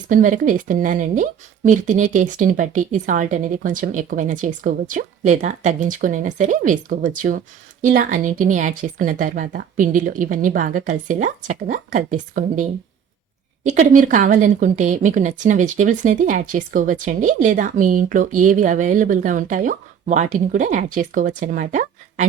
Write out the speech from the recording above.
Spoon వరకు వేస్తున్నానండి. మీరు తినే టేస్ట్ని బట్టి ఈ సాల్ట్ అనేది కొంచెం ఎక్కువైనా చేసుకోవచ్చు, లేదా తగ్గించుకునైనా సరే వేసుకోవచ్చు. ఇలా అన్నింటినీ యాడ్ చేసుకున్న తర్వాత పిండిలో ఇవన్నీ బాగా కలిసేలా చక్కగా కలిపేసుకోండి. ఇక్కడ మీరు కావాలనుకుంటే మీకు నచ్చిన వెజిటేబుల్స్ని అయితే యాడ్ చేసుకోవచ్చండి, లేదా మీ ఇంట్లో ఏవి అవైలబుల్గా ఉంటాయో వాటిని కూడా యాడ్ చేసుకోవచ్చు అనమాట.